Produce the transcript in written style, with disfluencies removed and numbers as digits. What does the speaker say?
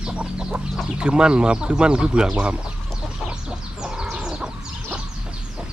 คือมันบ่ครับ คือมันคือเผือกบ่ครับ